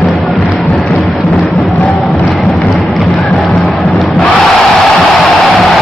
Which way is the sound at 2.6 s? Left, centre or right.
Centre.